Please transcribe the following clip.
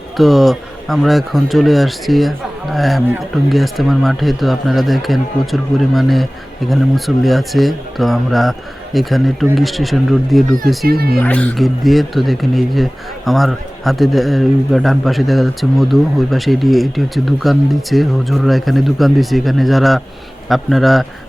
তো আমরা এখন চলে আসছি টঙ্গী ইজতেমার মাঠে। তো আপনারা দেখেন প্রচুর পরিমাণে এখানে মুসল্লি আছে। তো আমরা এখানে টঙ্গী স্টেশন রোড দিয়ে ঢুকেছি, মেইন গেট দিয়ে। তো দেখেন এই যে আমার হাতে ডান পাশে দেখা যাচ্ছে মধু, ওই পাশে এটি হচ্ছে দোকান দিচ্ছে, হুজুররা এখানে দোকান দিচ্ছে। এখানে যারা আপনারা